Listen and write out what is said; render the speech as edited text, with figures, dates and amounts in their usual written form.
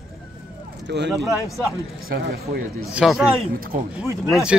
أنا إبراهيم صاحبي. صافي أخويا. صافي. متقون. ما.